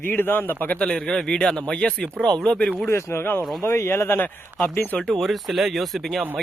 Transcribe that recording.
வீடு தான் அந்த பக்கத்துல இருக்கிற வீடு. அந்த மகேஷ் எப்பறம் அவ்வளோ பெரிய வீடு வச்சுருக்காங்க, அவன் ரொம்பவே ஏழை தானே அப்படின்னு சொல்லிட்டு ஒரு சிலர் யோசிப்பீங்க.